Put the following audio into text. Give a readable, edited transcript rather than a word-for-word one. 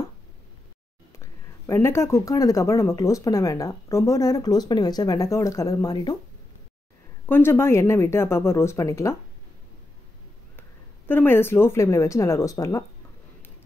வெண்டைக்காய் குக் ஆனதுக்கப்புறம் நம்ம க்ளோஸ் பண்ண வேண்டாம். ரொம்ப நேரம் க்ளோஸ் பண்ணி வச்சா வெண்டைக்காவோட கலர் மாறிடும். கொஞ்சமாக எண்ணெய் விட்டு அப்பப்போ ரோஸ்ட் பண்ணிக்கலாம். திரும்ப இதை ஸ்லோ ஃப்ளேமில் வச்சு நல்லா ரோஸ்ட் பண்ணலாம்.